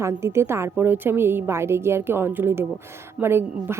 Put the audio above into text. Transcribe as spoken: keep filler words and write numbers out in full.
শান্তিতে, তারপরে হচ্ছে আমি এই বাইরে গিয়ে আর কি অঞ্জলি দেবো। মানে।